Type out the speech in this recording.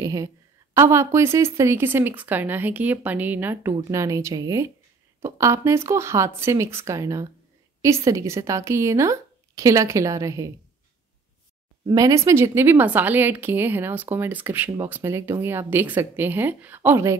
हैं। अब आपको इसे इस तरीके से मिक्स करना है कि ये पनीर ना टूटना नहीं चाहिए, तो आपने इसको हाथ से मिक्स करना इस तरीके से, ताकि ये ना खिला खिला रहे। मैंने इसमें जितने भी मसाले ऐड किए हैं ना उसको मैं डिस्क्रिप्शन बॉक्स में लिख दूँगी, आप देख सकते हैं। और